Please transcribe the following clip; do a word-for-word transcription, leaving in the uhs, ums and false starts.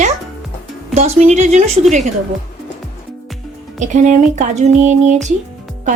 দশ মিনিটের জন্য শুধু রেখে দেবো। এখানে আমি কাজু নিয়ে নিয়েছি।